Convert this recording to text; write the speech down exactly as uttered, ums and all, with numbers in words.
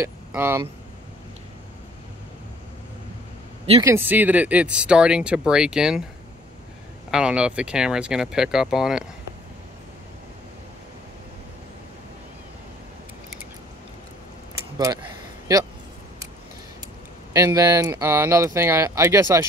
Um, you can see that it, it's starting to break in. I don't know if the camera is gonna pick up on it. But, yep. And then uh, another thing, I, I guess I